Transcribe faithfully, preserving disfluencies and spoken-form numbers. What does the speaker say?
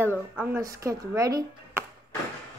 Yellow. I'm gonna sketch. Ready?